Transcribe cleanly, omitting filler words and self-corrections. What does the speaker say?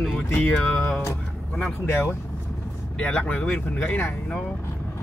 Thì con ăn không đều ấy, đè nặng vào cái bên phần gãy này nó.